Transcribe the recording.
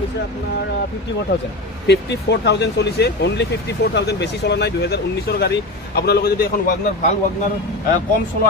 আপোনাৰ 54,000। 54,000 চলিছে, অনলি 54,000, বেছি চলা নাই। 2019ৰ গাড়ী। আপোনালোকে যদি এখন ৱাগনাৰ, ভাল ৱাগনাৰ, কম চলা।